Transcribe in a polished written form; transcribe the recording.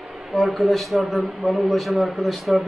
Arkadaşlardan, bana ulaşan arkadaşlardan.